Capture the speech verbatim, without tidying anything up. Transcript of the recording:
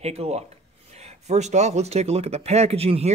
Take a look. First off, let's take a look at the packaging here.